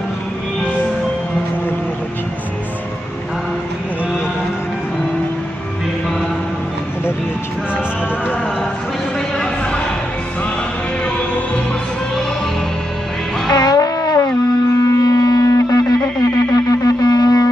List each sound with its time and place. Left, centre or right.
13.5 s music: left
14.9 s wind instrument: left
16.2 s music: left